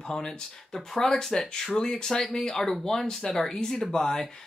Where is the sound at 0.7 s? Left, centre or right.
Centre.